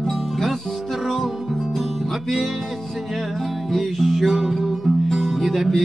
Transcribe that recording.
Костров, но песня еще не допета.